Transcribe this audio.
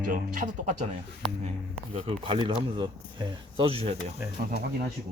차도 똑같잖아요. 네. 그러니까 그 관리를 하면서 써주셔야 돼요. 네. 항상 확인하시고.